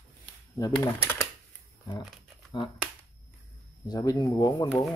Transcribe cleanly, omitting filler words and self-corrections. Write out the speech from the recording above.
Giá pin này. Đó. Đó. Giá pin 14 4.